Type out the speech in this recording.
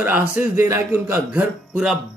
आशीष दे रहा है कि उनका घर पूरा।